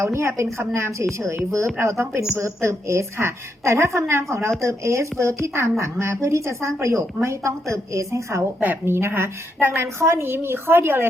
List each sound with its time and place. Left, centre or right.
0.0 s a woman's voice: right
8.8 s a woman's voice: right